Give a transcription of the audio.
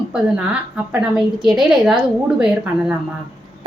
30னா அப்போ நம்ம இதுக்கு இடையில ஏதாவது ஊடுபயிர் பண்ணலாமா?